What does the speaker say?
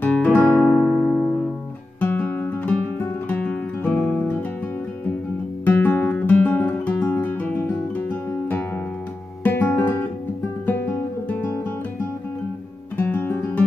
(no speech)